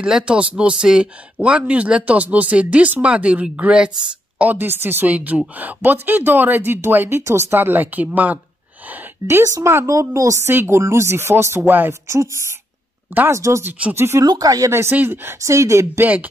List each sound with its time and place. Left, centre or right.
0.0 s speech: centre; by 7.4 s right
7.5 s speech: right
9.5 s a woman's voice: right
10.4 s speech: right
12.1 s a woman's voice: right
14.2 s speech: right
14.7 s speech: right
15.4 s a woman's voice: right
16.0 s speech: right